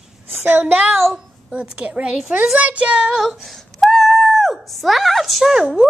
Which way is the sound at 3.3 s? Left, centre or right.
Centre.